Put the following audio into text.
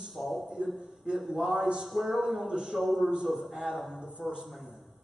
Fault. It lies squarely on the shoulders of Adam, the first man.